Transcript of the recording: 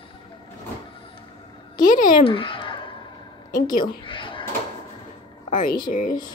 Get him! Thank you. Are you serious?